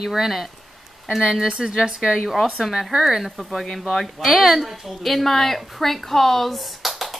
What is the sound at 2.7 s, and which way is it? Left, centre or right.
Speech, centre.